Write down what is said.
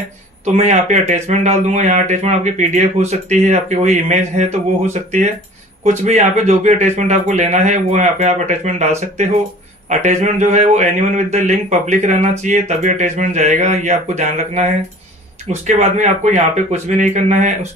तो मैं यहाँ पे अटैचमेंट डाल दूंगा। यहाँ अटैचमेंट आपकी PDF हो सकती है, आपकी कोई इमेज है तो वो हो सकती है, कुछ भी यहाँ पे जो भी अटैचमेंट आपको लेना है वो यहाँ पे आप अटैचमेंट डाल सकते हो। अटैचमेंट जो है वो anyone with the link public रहना चाहिए, तभी अटैचमेंट जाएगा, ये आपको ध्यान रखना है। उसके बाद में आपको यहाँ पे कुछ भी नहीं करना है।